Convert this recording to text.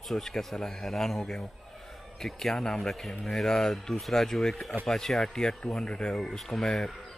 सोच कर साला हैरान हो गया हूँ कि क्या नाम रखें। मेरा दूसरा जो एक अपाचे RTR 200 है उसको मैं